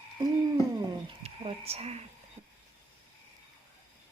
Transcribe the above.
รสชาติ